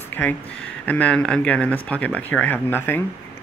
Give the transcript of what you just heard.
Okay, and then again in this pocket back here I have nothing.